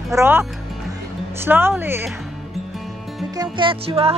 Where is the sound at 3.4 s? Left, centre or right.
Centre.